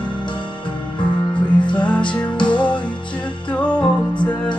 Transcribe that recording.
会发现我一直都在。